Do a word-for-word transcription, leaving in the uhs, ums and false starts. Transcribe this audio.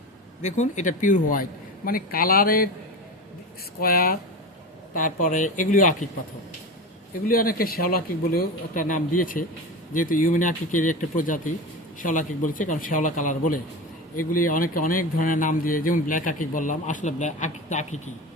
দেখুন, এটা pure white, মানে কালারের স্কোয়ার। তারপরে এগুলিও আকিক পাথর। এগুলি অনেকে শ্যাওলা আকিক বলেও একটা নাম দিয়েছে, যেহেতু ইউমিনি আকিকের একটা প্রজাতি শ্যাওলা আকিক বলেছে, কারণ শ্যাওলা কালার বলে। এগুলি অনেকে অনেক ধরনের নাম দিয়ে, যেমন ব্ল্যাক আকিক বললাম, আসলে ব্ল্যাক আকিক তো আকিকই।